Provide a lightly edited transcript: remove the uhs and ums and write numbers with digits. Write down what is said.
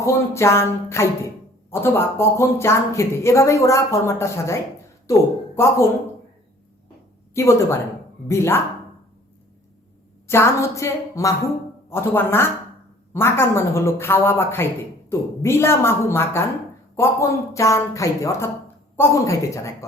কখন চান খাইতে অথবা কখন চান খেতে, এভাবেই ওরা ফরম্যাটটা সাজায়। তো কখন কি বলতে পারেন? বিলা, চান হচ্ছে মাহু অথবা না, মাকান মানে হলো খাওয়া বা খাইতে। তো বিলা মাহু মাকান, কখন চান খাইতে, অর্থাৎ কখন খাইতে চান এক।